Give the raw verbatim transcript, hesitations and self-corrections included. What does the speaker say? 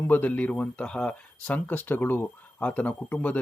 ಕುಟುಂಬದಲ್ಲಿರುವಂತಹ ಸಂಕಷ್ಟಗಳು, ಆತನ ಕುಟುಂಬದಲ್ಲಿ.